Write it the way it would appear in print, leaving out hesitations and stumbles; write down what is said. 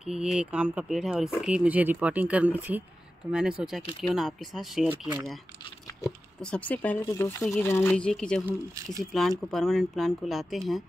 कि ये एक आम का पेड़ है और इसकी मुझे रिपोर्टिंग करनी थी, तो मैंने सोचा कि क्यों ना आपके साथ शेयर किया जाए। तो सबसे पहले तो दोस्तों ये जान लीजिए कि जब हम किसी प्लांट को, परमानेंट प्लांट को लाते हैं।